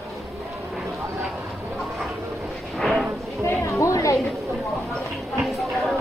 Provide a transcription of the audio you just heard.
Gulay.